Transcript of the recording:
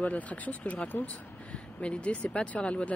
Loi de l'attraction, ce que je raconte. Mais l'idée, c'est pas de faire la loi de